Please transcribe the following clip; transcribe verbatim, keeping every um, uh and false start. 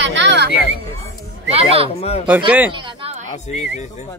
¿Por qué? Ah, sí, sí, sí.